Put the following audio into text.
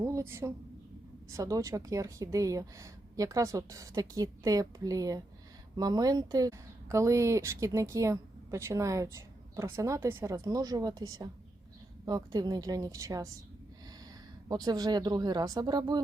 Вулицю, садочок і орхідеї. Якраз от в такі теплі моменти, коли шкідники починають просинатися, розмножуватися, ну, активний для них час. Оце вже я другий раз обробила.